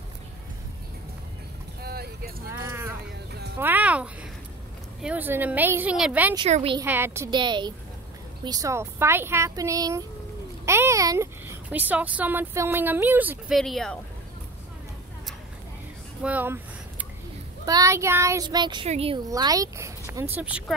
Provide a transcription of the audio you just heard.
Wow. Wow. It was an amazing adventure we had today. We saw a fight happening, and we saw someone filming a music video. Well, bye guys. Make sure you like and subscribe.